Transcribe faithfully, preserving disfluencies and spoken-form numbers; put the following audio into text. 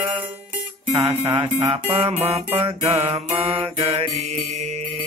सा सा सा प म प ग म ग रे।